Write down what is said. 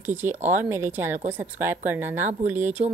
कीजिए और मेरे चैनल को सब्सक्राइब करना ना भूलिए। जो।